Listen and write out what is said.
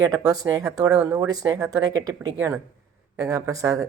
കേട്ടപ്പോൾ സ്നേഹത്തോടെ ഒന്നുകൂടി സ്നേഹത്തോടെ കെട്ടിപ്പിടിക്കുകയാണ് ഗംഗാപ്രസാദ്.